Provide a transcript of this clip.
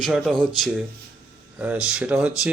বিষয়টা হচ্ছে, সেটা হচ্ছে।